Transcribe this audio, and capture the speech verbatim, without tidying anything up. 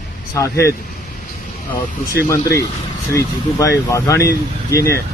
સાથે જ અ, કૃષિ મંત્રી શ્રી જીતુભાઈ વાઘાણીજીને.